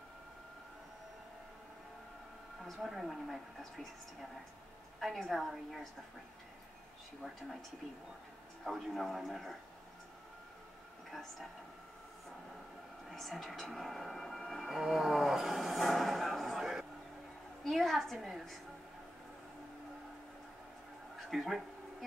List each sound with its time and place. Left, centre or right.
2.6 s speech: centre
5.0 s speech: centre
8.6 s speech: centre
11.1 s speech: centre
13.1 s speech: centre
21.3 s speech: centre